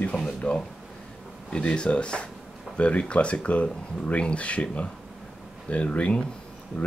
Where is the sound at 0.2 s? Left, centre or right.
Centre.